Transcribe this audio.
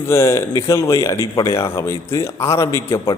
நிகழ்வை அடிப்படையாக வைத்து ஆரம்பிக்கப்பட்ட.